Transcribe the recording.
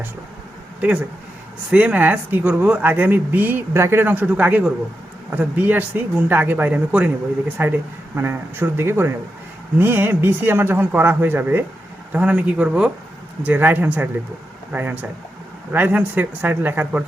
আসলো, ঠিক আছে? সেম অ্যাজ কী করব? আগে আমি বি ব্র্যাকেটের অংশটুকু আগে করব, অর্থাৎ বি আর সি গুণটা আগে বাইরে আমি করে নেব, এইদিকে সাইডে, মানে শুরুর দিকে করে নেব। নিয়ে বিসি আমার যখন করা হয়ে যাবে, তখন আমি কি করব যে right hand side লিখবো। Right hand side লেখার পর।